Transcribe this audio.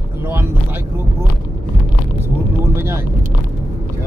លាន់សរសៃគ្រួបគ្រួបស្រួលខ្លួនវិញហើយ។